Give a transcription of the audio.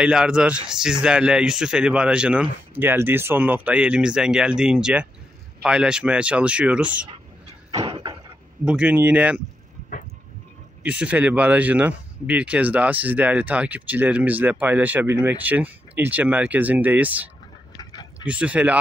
Aylardır sizlerle Yusufeli Barajı'nın geldiği son noktayı elimizden geldiğince paylaşmaya çalışıyoruz. Bugün yine Yusufeli Barajı'nı bir kez daha siz değerli takipçilerimizle paylaşabilmek için ilçe merkezindeyiz. Yusufeli.